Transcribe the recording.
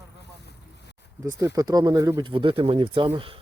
Десь той Петро мене любить водити манівцями.